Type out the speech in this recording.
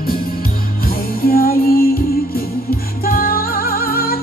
海也已经。